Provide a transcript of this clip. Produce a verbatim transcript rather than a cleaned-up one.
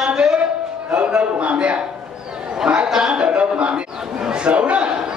ទេត្រូវនៅប្រហែលអ្នកម៉ែតាត្រូវនៅប្រហែលអ្នកស្រូវណា។